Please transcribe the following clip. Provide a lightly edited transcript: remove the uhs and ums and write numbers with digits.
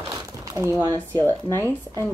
And you want to seal it nice and